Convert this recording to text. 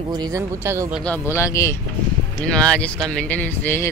वो रीज़न पूछा तो बोला कि आज इसका मेंटेनेंस डे है।